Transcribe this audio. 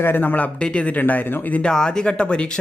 കാര്യം നമ്മൾ അപ്ഡേറ്റ് ചെയ്തിട്ടുണ്ടായിരുന്നു. ഇതിന്റെ ആദ്യഘട്ട പരീക്ഷ.